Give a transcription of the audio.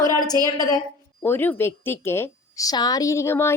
ഒരാൾ ചെയ്യേണ്ടത്? ഒരു വ്യക്തിക്ക് ശാരീരികമായ.